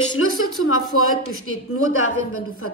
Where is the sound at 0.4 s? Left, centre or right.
Left.